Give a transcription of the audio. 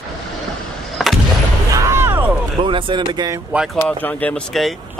Boom, that's the end of the game. White Claw, drunk game of skate.